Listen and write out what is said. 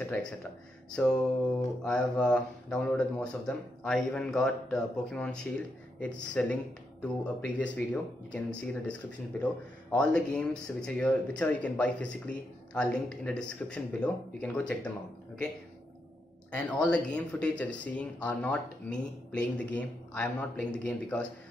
Etc. So I have downloaded most of them. I even got Pokemon Shield. It's linked to a previous video. You can see the description below. All the games which are you can buy physically are linked in the description below. You can go check them out. Okay. And all the game footage that you're seeing are not me playing the game. I am not playing the game because